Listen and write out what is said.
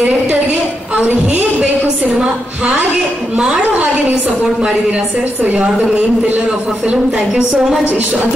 ಡೈರೆಕ್ಟರ್ಗೆ ಅವ್ರು ಹೇಗ್ ಬೇಕು ಸಿನಿಮಾ ಹಾಗೆ ಮಾಡೋ ಹಾಗೆ ನೀವು ಸಪೋರ್ಟ್ ಮಾಡಿದೀರಾ sir. So you are the main pillar of a film. Thank you so much. ಇಷ್ಟು.